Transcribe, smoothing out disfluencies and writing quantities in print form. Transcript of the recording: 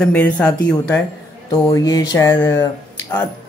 मेरे साथ ही होता है। तो ये शायद।